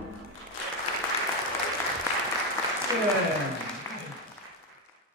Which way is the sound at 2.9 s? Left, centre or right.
Centre.